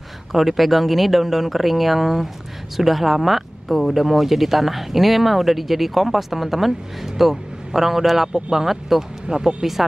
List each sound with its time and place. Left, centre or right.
0.3 s speech: centre
8.3 s speech: right
8.6 s speech: centre
9.3 s speech: right